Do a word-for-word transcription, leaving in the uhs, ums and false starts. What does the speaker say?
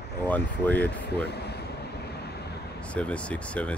one four eight four seven six seven.